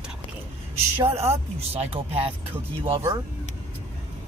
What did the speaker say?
Talking. Shut up, you psychopath cookie lover.